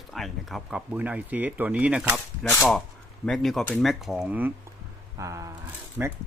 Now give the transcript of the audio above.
นะครับกับปืน ICS ตัวนี้นะครับ แล้วก็แม็กนี่ก็เป็นแม็กของ แม็ก